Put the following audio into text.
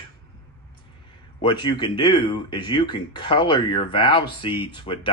What you can do is you can color your valve seats with